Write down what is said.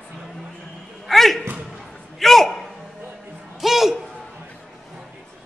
哎，右，突。